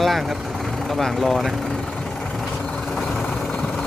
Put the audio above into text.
ล่างครับ ระหว่างรอนะ